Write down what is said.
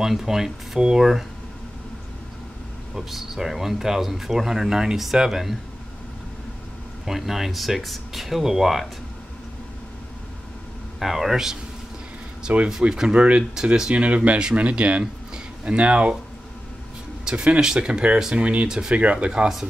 1.4, whoops, sorry, 1,497.96 kilowatt hours. So we've converted to this unit of measurement again, and now to finish the comparison, we need to figure out the cost of